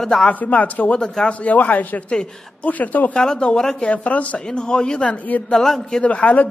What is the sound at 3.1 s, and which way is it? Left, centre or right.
Speech, left.